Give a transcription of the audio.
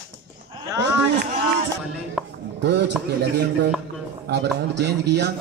और दूसरे दो छक्के लगे उनको। अब राउंड चेंज किया।